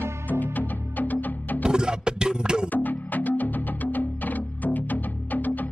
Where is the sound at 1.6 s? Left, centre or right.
Centre.